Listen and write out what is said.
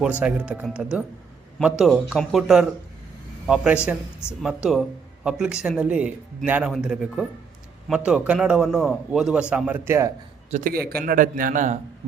Course ಆಗಿರ್ತಕ್ಕಂಥದ್ದು ಮತ್ತು computer operations ಮತ್ತು ಅಪ್ಲಿಕೇಶನ್ನಲ್ಲಿ ಜ್ಞಾನ ಹೊಂದಿರಬೇಕು ಮತ್ತು ಕನ್ನಡವನ್ನು ಓದುವ ಸಾಮರ್ಥ್ಯ ಜೊತೆಗೆ ಕನ್ನಡ ಜ್ಞಾನ.